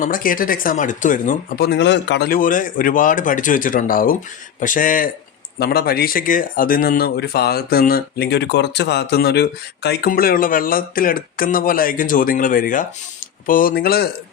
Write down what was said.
നമ്മുടെ കെടെറ്റ് എക്സാം അടുത്ത് വരുന്നു. അപ്പോൾ നിങ്ങൾ കടൽ പോലെ ഒരുപാട് പഠിച്ചു വെച്ചിട്ടുണ്ടാവും. പക്ഷേ നമ്മുടെ പരീക്ഷയ്ക്ക് അതിൽ നിന്ന് ഒരു ഭാഗത്ത് നിന്ന് അല്ലെങ്കിൽ ഒരു കുറച്ച് ഭാഗത്തു നിന്ന് ഒരു കൈക്കുമ്പിളിയുള്ള വെള്ളത്തിലെടുക്കുന്ന പോലെ ആയിരിക്കും ചോദ്യങ്ങൾ വരിക. അപ്പോൾ നിങ്ങൾ